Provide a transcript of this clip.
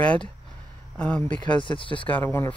Red, because it's just got a wonderful